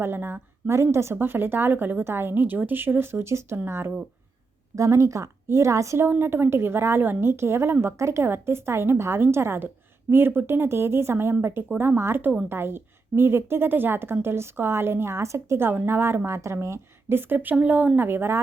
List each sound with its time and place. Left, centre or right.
0.0 s a woman's voice: right
0.7 s a woman's voice: right
1.1 s a woman's voice: right
4.7 s a woman's voice: right
6.1 s a woman's voice: right